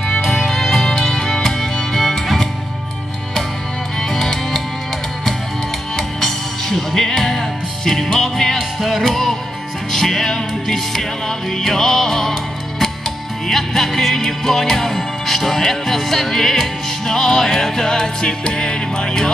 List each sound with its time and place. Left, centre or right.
0.1 s music: centre
4.1 s music: centre
5.9 s music: centre